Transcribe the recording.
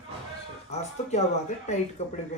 आज तो क्या बात है, टाइट कपड़े।